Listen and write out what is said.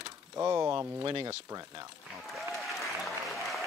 Oh, I'm winning a sprint now. Okay.